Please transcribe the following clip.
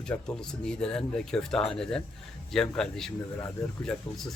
Kucak dolusu Niğde'den ve Köftehane'den Cem kardeşimle beraber kucak dolusu.